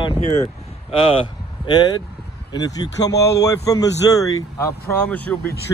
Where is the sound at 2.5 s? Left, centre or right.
Centre.